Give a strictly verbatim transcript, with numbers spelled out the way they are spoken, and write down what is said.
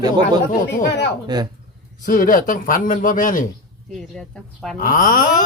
เดี๋ยวบ่เบิ่ง โทษโทษ เออ ซื้อได้จังฝันมันบ่แม่นี่ ซื้อแล้วจังฝัน อ้า